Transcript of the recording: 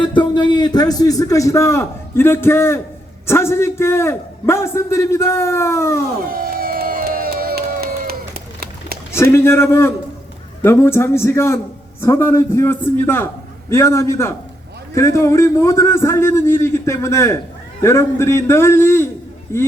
대통령이 될 수 있을 것이다. 이렇게 자신있게 말씀드립니다. 시민 여러분, 너무 장시간 소란을 피웠습니다. 미안합니다. 그래도 우리 모두를 살리는 일이기 때문에 여러분들이 널리